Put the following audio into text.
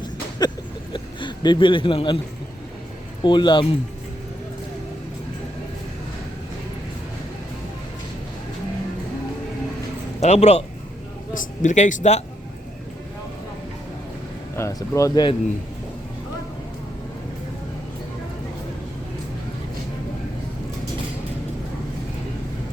Bibili ng ano, ulam. Tara bro, bili kayo isda. Ah, sa bro din.